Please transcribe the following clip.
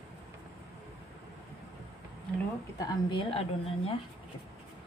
Lalu kita ambil adonannya.